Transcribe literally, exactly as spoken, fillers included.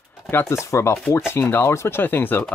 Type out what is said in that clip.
Got this for about fourteen dollars, which I think is a,